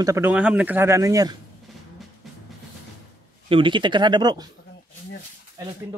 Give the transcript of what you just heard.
Punta pa dong aham ng karsada na niyer. Yung dikit ang karsada, bro. Ay, lang tindog.